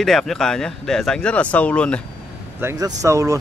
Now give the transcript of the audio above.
Đẹp nhé cả nhé, để rãnh rất là sâu luôn này, rãnh rất sâu luôn.